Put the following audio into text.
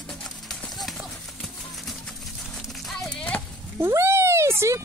Oui, super.